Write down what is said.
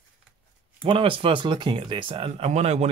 When I was first looking at this and when I wanted